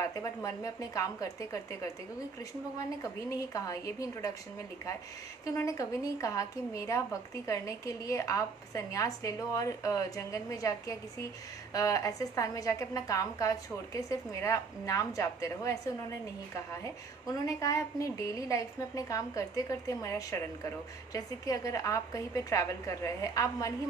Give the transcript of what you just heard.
But मन में अपने काम करते करते करते, क्योंकि कृष्ण भगवान ने कभी नहीं कहा, ये भी इंट्रोडक्शन में लिखा है कि उन्होंने कभी नहीं कहा कि मेरा भक्ति करने के लिए आप संन्यास ले लो और जंगल में जाके या किसी ऐसे स्थान में जाके अपना काम काज छोड़ के सिर्फ मेरा नाम जापते रहो, ऐसे उन्होंने नहीं कहा है। उन्होंने कहा है अपनी डेली लाइफ में अपने काम करते करते मेरा शरण करो। जैसे कि अगर आप कहीं पे ट्रैवल कर रहे हैं, आप मन ही